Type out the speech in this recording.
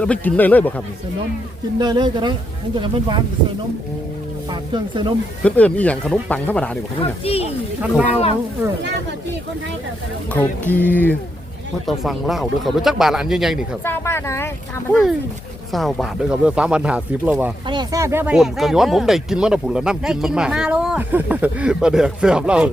เอาไปกินได้เลยบ่ครับนี่ ใส่นมกินได้เลยก็ได้มันจะมันหวานใส่นม ปาดเครื่องใส่นม เพิ่นเอิ้นอีหยังขนมปังธรรมดานี่บ่ครับเนี่ย จี้ คันลาวเขาเออ เขากี้มาแตะฟังเล่าวเด้อครับเด้อจักบาทละอันใหญ่ๆนี่ครับ 20 บาทนะ3 อุ้ย20 บาทเด้อครับเด้อ3,050แล้วว่ะ ปลาแดกแซ่บเด้อปลาแดกแซ่บ โอนก็ย้อนผมได้กินมาแต่ผุนละน้ำ ได้กินมันมาก กินมาโลด ปลาแดกแซ่บเล่า